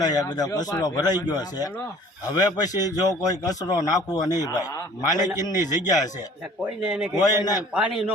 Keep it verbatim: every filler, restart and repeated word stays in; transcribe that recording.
આ બધો કચરો ભરાઈ ગયો છે. હવે પછી જો કોઈ કચરો નાખવો નહીં ભાઈ, માલિકીની જગ્યા છે. કોઈને એને કોઈને પાણી.